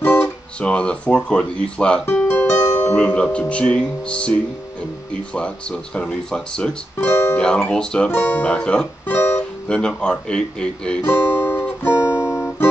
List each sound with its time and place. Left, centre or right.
0.0 s guitar: left
0.6 s speech: centre
2.2 s music: left
3.0 s speech: centre
7.0 s music: left
7.3 s speech: centre
8.1 s speech: left
9.0 s music: left
9.4 s speech: centre
11.0 s guitar: left